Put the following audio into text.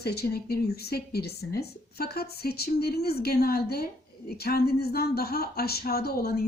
Seçenekleri yüksek birisiniz. Fakat seçimleriniz genelde kendinizden daha aşağıda olan